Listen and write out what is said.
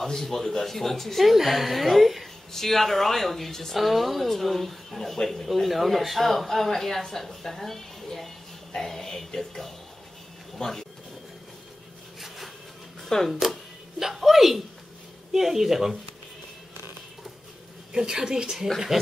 Oh, this is what you're going for. Hello. She had her eye on you just now all the time. No, wedding ring. Oh no, I'm not sure. Oh, right, yeah, I was like, what the hell? Yeah. Band of gold. Mind you. Phone. No, oi! Yeah, use that one. I'm gonna try to eat it.